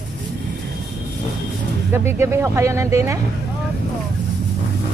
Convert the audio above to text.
Gabi-gabi ho kayo nandun eh? Opo.